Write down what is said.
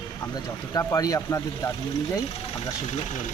আমরা যতটা পারি আপনাদের দাবি অনুযায়ী আমরা সেগুলো পূরণ।